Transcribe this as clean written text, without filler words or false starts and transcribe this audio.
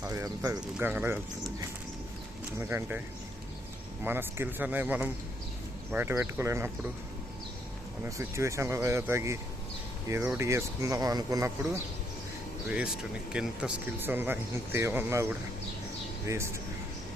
అది అంతా గంగలో కలుస్తుంది. ఎందుకంటే మన స్కిల్స్ అనేవి మనం బయట పెట్టుకోలేనప్పుడు, మన సిచ్యువేషన్లో తగ్గి ఏదో ఒకటి చేసుకుందాం అనుకున్నప్పుడు వేస్ట్. నీకు ఎంత స్కిల్స్ ఉన్నా, ఇంత ఏమన్నా కూడా వేస్ట్.